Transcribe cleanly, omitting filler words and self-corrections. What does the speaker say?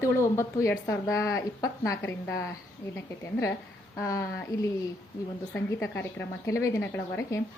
7/9/2024ರಿಂದ ಏನಾಕೈತಿ ಅಂದ್ರೆ ಇಲ್ಲಿ ಈ ಒಂದು ಸಂಗೀತ ಕಾರ್ಯಕ್ರಮ ಕೆಲವೇ ದಿನಗಳವರೆಗೆ.